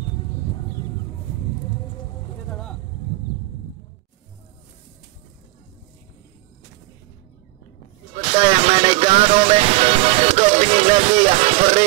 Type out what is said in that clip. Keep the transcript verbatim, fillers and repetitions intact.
बताया मैंने गानों में कभी न लिया।